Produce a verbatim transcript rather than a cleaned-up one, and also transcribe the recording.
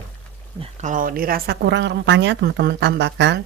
Nah, kalau dirasa kurang rempahnya, teman-teman tambahkan.